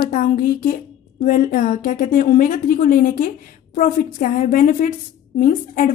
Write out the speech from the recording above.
बताऊंगी कि क्या कहते हैं ओमेगा 3 को लेने के प्रॉफिट्स क्या है, बेनिफिट्स मीन्स।